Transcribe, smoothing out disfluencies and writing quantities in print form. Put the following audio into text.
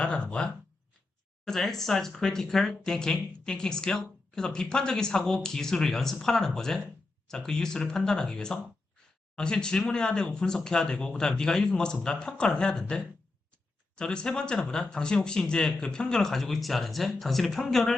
하라는 거야. 그래서 exercise critical thinking skill. 그래서 비판적인 사고 기술을 연습하라는 거지. 자, 그 use를 판단하기 위해서. 당신 질문해야 되고 분석해야 되고 그다음에 네가 읽은 것을 뭐다 평가를 해야 된대. 자, 그리고 세 번째는 뭐다? 당신 혹시 이제 그 편견을 가지고 있지 않은지 당신의 편견을.